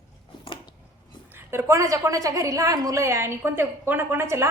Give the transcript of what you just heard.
तर कोणाच्या कोणाच्या घरी लहान मुलं आहे आणि कोणत्या कोणा कोणाच्या लहान.